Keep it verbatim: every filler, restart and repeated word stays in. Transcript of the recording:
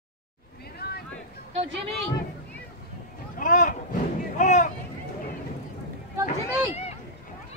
Go, Jimmy! Up! Up! Go, Jimmy!